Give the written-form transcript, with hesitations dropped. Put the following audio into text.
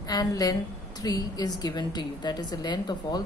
And length 3 is given to you. That is the length of all